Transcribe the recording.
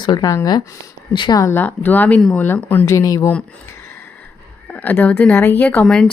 சொல்கிறாங்க. இன்ஷா அல்லாஹ் துஆவின் மூலம் ஒன்றிணைவோம். அதாவது நிறைய கமெண்ட்ஸ்.